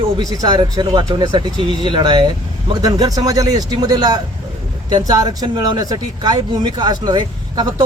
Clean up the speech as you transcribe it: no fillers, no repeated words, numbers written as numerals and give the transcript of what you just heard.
ओबीसीचं आरक्षण वाचवण्यासाठीची ही जी लढाई आहे, मग धनगर समाजाला STमध्ये त्यांचं आरक्षण मिळवण्यासाठी काय भूमिका असणार आहे का फक्त?